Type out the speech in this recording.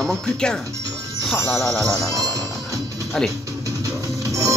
Manque plus qu'un. Oh là là là là là là là là. Allez.